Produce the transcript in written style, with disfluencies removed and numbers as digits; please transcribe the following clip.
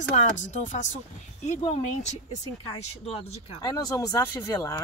Lados, então eu faço igualmente esse encaixe do lado de cá. Aí nós vamos afivelar.